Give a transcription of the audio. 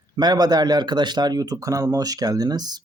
Merhaba değerli arkadaşlar, YouTube kanalıma hoş geldiniz.